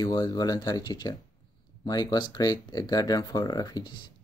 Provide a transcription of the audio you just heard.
He was voluntary teacher. Marikos created a garden for refugees.